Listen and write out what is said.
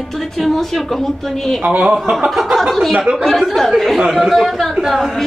ットで注文しようか本当にカートに入れてたんで。ちょうどよかった。